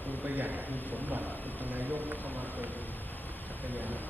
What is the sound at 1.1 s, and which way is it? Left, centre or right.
Speech, right.